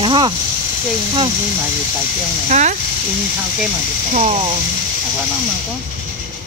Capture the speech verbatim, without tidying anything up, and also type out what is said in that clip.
吼。这𪜶嘛是台中的，啊？𪜶头家嘛是台中。吼。啊，我拢嘛讲。